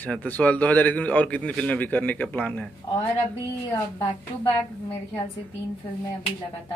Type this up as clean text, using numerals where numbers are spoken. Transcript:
अच्छा, तो साल 2021 में और कितनी फिल्में भी करने का प्लान है? और अभी back to back मेरे ख्याल से 3 फिल्में अभी लगातार।